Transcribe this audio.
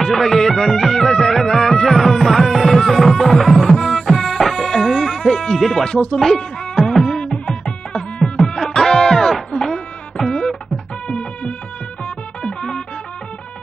శుభగే త్వం జీవ శరదాం. ఇదేంటి వర్షం వస్తుంది?